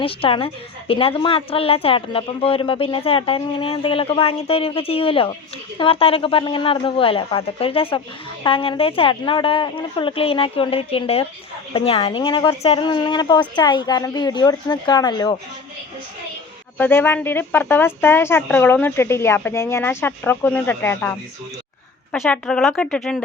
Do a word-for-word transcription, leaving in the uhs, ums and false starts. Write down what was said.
ഇഷ്ടമാണ്. പിന്നെ അത് മാത്രമല്ല, ചേട്ടന്റെ ഒപ്പം പോരുമ്പോൾ പിന്നെ ചേട്ടൻ ഇങ്ങനെ എന്തെങ്കിലുമൊക്കെ വാങ്ങി തരികയൊക്കെ ചെയ്യുമല്ലോ, വർത്താനമൊക്കെ പറഞ്ഞിങ്ങനെ നടന്നു പോകുമല്ലോ. അപ്പോൾ അതൊക്കെ ഒരു രസം. അപ്പം അങ്ങനെ ദേ ചേട്ടൻ അവിടെ ഇങ്ങനെ ഫുള്ള് ക്ലീൻ ആക്കിക്കൊണ്ടിരിക്കുന്നുണ്ട്. അപ്പം ഞാനിങ്ങനെ കുറച്ച് നേരം നിന്നിങ്ങനെ പോസ്റ്റായി, കാരണം വീഡിയോ എടുത്ത് നിൽക്കുകയാണല്ലോ. അപ്പോൾ ഇതേ വണ്ടിയുടെ ഇപ്പുറത്തെ വശത്തെ ഷട്ടറുകളൊന്നും ഇട്ടിട്ടില്ല. അപ്പം ഞാൻ ഞാൻ ആ ഷട്ടറൊക്കെ ഒന്ന് ഇടട്ടെ കേട്ടോ. അപ്പം ഷട്ടറുകളൊക്കെ ഇട്ടിട്ടുണ്ട്.